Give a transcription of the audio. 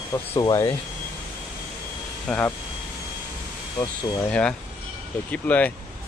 รถสวย นะครับ รถสวยฮะสวยกริบเลย